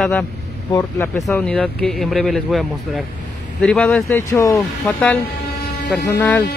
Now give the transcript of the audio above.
Por la pesada unidad que en breve les voy a mostrar. Derivado de este hecho fatal, personal.